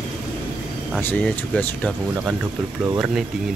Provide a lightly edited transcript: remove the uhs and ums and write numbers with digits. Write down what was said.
AC-nya juga sudah menggunakan double blower nih, dingin.